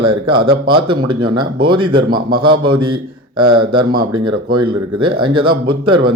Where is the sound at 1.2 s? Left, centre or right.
Centre.